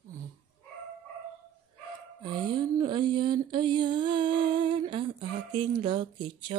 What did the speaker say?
Oh. Ayan, ayan, ayan ang aking lucky charm.